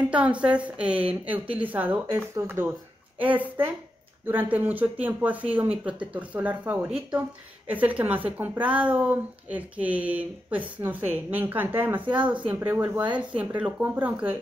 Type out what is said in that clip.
Entonces he utilizado estos dos. Este durante mucho tiempo ha sido mi protector solar favorito. Es el que más he comprado, el que, pues no sé, me encanta demasiado. Siempre vuelvo a él, siempre lo compro, aunque